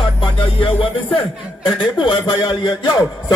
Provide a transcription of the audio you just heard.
Man, you hear what me say? Any boy violate, yo. So.